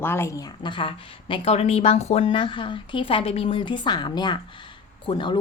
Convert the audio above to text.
ว่าอะไรเงี้ยนะคะ ในกรณีบางคนนะคะ ที่แฟนไปมีมือที่3เนี่ย คุณเอา